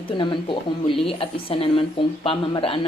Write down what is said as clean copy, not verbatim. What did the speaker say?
Ito naman po ako muli at isa na naman pong pamamaraan.